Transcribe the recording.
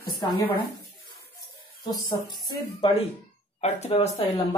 इसका आगे बढ़े तो सबसे बड़ी अर्थव्यवस्था, ये लंबा।